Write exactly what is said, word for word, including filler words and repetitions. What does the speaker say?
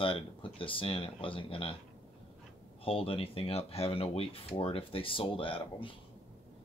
Decided to put this in. It wasn't gonna hold anything up having to wait for it if they sold out of them.